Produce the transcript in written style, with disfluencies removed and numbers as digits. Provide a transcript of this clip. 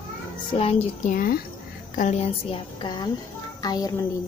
Selanjutnya, kalian siapkan air mendidih.